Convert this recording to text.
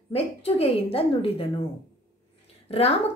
ಮೆಚ್ಚುಗೆಯಿಂದ ನುಡಿದನು. ರಾಮ.